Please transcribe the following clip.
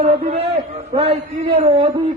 অধীনে প্রায় 3-এর অধিক।